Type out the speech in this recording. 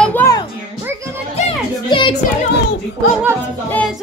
World. We're gonna dance, dance, and oh, what? Dance.